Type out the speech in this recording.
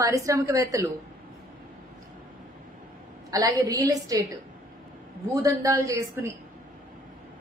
పారిశ్రామికవేత్తలు, అలాగే real estate భూదందాలు చేసుకుని.